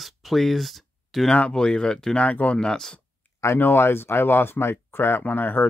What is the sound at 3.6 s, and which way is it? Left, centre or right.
Speech, left.